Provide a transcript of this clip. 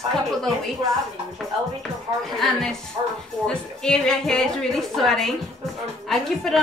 Couple of weeks, gravity, which will elevate your heart rate and this area here is really sweating. I keep it